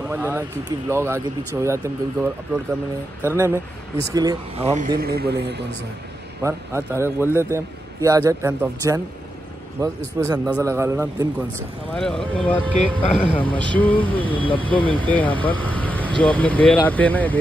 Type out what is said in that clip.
समझ लेना, क्योंकि व्लॉग आगे पीछे हो जाते हैं कभी कभार अपलोड करने में, इसके लिए अब हम दिन नहीं बोलेंगे कौन सा है, पर आज तारीख बोल देते हैं कि आज है 10th of Jan। बस इस पर से अंदाज़ा लगा लेना दिन कौन सा। हमारे औरंगाबाद के मशहूर लब्दो मिलते हैं यहाँ पर, जो अपने बेर आते हैं ना, ये।